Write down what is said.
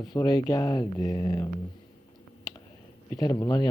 Oraya geldim. Bir tane bunların.